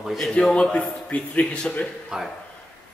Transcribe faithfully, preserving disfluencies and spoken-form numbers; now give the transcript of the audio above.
এতিয়াও মই পিতৃ হিচাপে হয়।